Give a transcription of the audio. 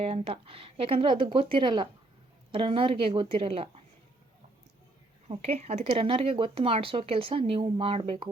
ಅಂತ. ಯಾಕಂದರೆ ಅದು ಗೊತ್ತಿರಲ್ಲ, ರನ್ನರ್ಗೆ ಗೊತ್ತಿರಲ್ಲ. ಓಕೆ, ಅದಕ್ಕೆ ರನ್ನರ್ಗೆ ಗೊತ್ತು ಮಾಡಿಸೋ ಕೆಲಸ ನೀವು ಮಾಡಬೇಕು.